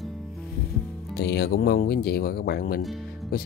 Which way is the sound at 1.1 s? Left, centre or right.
Left.